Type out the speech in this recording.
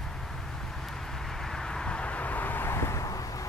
(no speech)